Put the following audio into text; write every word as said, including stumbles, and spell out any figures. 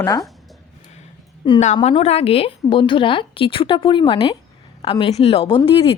না। নামানোর আগে বন্ধুরা কিছুটা পরিমাণে আমি লবণ দিয়ে দিচ্ছি।